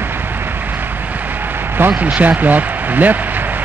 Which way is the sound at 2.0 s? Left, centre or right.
Right.